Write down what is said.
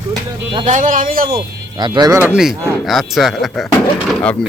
না, ড্রাইভার আমি যাবো। আর ড্রাইভার আপনি? আচ্ছা, আপনি।